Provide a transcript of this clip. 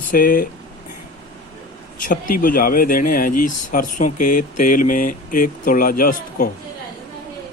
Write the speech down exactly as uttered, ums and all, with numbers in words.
से छत्तीस बुझावे देने हैं जी सरसों के तेल में एक तोला जस्त को।